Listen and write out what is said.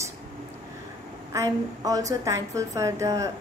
I'm also thankful for the